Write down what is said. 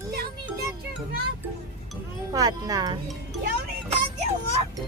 Tell me that you're up. What na? Tell me that you're up.